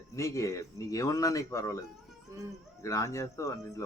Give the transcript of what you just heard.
నీకేమన్నా నీకు పర్వాలేదు. ఇక్కడ ఆన్ చేస్తావు, వంటింట్లో.